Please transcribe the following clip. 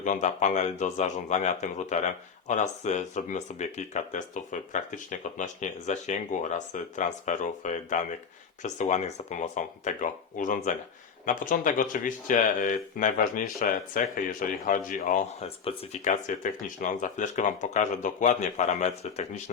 Wygląda panel do zarządzania tym routerem oraz zrobimy sobie kilka testów praktycznych odnośnie zasięgu oraz transferów danych przesyłanych za pomocą tego urządzenia. Na początek oczywiście najważniejsze cechy, jeżeli chodzi o specyfikację techniczną. Za chwileczkę Wam pokażę dokładnie parametry techniczne.